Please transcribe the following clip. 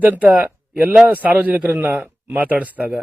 ಇದ್ದಂತ ಎಲ್ಲ ಸಾರ್ವಜನಿಕರನ್ನ ಮಾತಾಡಿಸಿದಾಗ.